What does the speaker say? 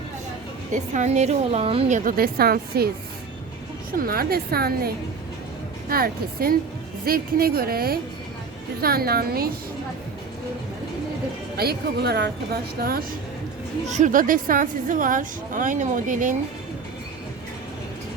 Desenleri olan ya da desensiz. Şunlar desenli. Herkesin zevkine göre düzenlenmiş ayakkabılar arkadaşlar. Şurada desensizi var. Aynı modelin.